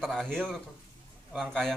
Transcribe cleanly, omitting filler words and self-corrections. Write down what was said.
Terakhir, langkah yang